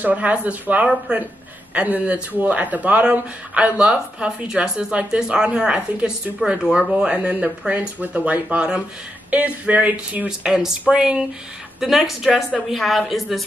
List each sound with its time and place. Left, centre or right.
0.0 s speech: right
10.2 s speech: centre
11.8 s a woman's voice: centre